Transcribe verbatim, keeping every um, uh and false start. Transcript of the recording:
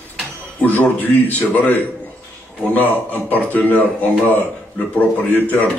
Aujourd'hui, c'est vrai, on a un partenaire, on a le propriétaire.